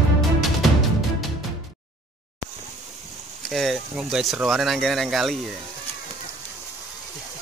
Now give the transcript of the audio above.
Oke, ngombe jeroane nang kene nang kali ya.